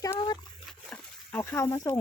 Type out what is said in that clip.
จอด เอาข้าวมาส่ง